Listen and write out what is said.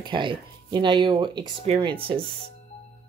Okay, you know, your experiences.